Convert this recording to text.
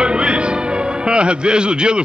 Luiz? Ah, desde o dia do